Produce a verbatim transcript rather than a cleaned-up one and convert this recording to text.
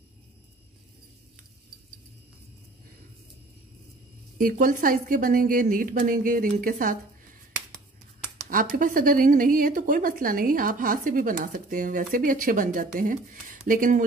Equal size के बनेंगे, NEET बनेंगे रिंग के साथ। आपके पास अगर रिंग नहीं है तो कोई मसला नहीं, आप हाथ से भी बना सकते हैं, वैसे भी अच्छे बन जाते हैं। लेकिन।